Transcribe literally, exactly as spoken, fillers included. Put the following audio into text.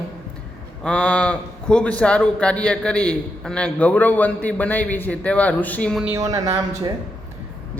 ખૂબ સારું કાર્ય કરી અને ગૌરવવંતી બનાવી છે તેવા ઋષિમુનિઓના નામ છે.